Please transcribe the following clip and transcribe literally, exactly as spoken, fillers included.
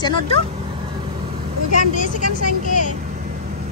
Senoddo? Ugan desi kan sengke.